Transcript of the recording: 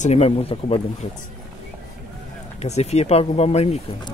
Mai mult acum din preț. Ca să fie paguba mai mică.